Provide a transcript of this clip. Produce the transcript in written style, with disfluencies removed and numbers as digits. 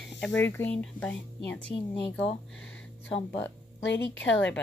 Evergreen by Nancy Naigle. Home book. Lady Killer by